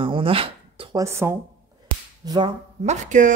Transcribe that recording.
On a 320 marqueurs.